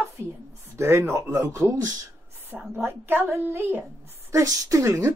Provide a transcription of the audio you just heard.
Ruffians. They're not locals. Sound like Galileans. They're stealing a